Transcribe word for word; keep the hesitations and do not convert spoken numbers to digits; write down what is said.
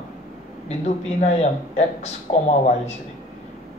બિંદુ પીના યામ x comma Y છે.